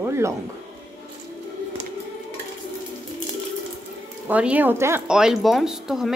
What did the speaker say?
और लौंग। और ये होते हैं ऑयल बॉम्ब्स, तो हमें।